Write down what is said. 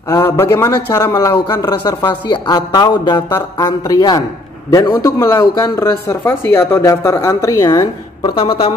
Bagaimana cara melakukan reservasi atau daftar antrian? Dan untuk melakukan reservasi atau daftar antrian, pertama-tama